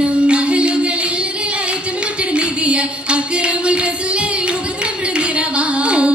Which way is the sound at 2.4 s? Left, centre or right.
Right.